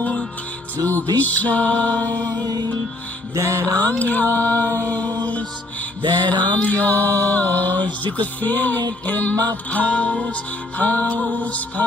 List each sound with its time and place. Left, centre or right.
0.8 s music: left
3.3 s music: right
3.6 s music: left
4.0 s speech: left
6.2 s music: left